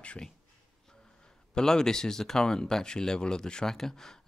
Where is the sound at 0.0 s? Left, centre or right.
Left.